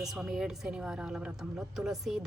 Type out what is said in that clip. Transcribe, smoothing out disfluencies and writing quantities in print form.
స్వామి 7 శనివారాల వ్రతంలో తులసి.